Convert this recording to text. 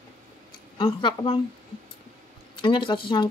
Enak bang. Ini dikasih santan.